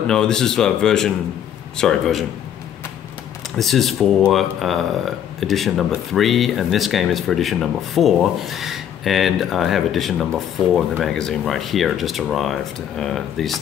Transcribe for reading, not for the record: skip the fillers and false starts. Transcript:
No, this is version. This is for edition number 3, and this game is for edition number 4. And I have edition number 4 of the magazine right here. It just arrived. These